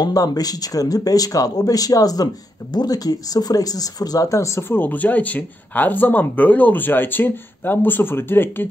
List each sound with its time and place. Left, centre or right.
0.0 s speech: left